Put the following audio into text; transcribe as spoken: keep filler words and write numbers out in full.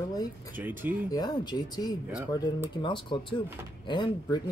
J T. Yeah, J T was part of the Mickey Mouse Club too. And Britney.